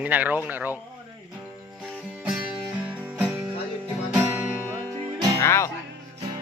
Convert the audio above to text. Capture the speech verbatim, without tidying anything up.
นี่นักร้องนักร้อง เอา.